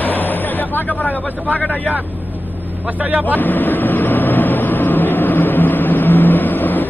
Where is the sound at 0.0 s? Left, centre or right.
Left.